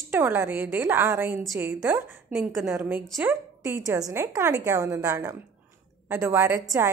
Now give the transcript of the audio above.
ഇഷ്ടമുള്ള രീതിയിൽ അറേഞ്ച് ചെയ്ത് നിങ്ങൾക്ക് നിർമ്മിച്ച് ടീച്ചേഴ്സിനെ കാണിക്കാവുന്നതാണ്. അത് വരച്ചായാലും.